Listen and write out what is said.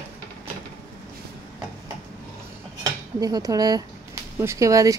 देखो थोड़ा उसके बाद।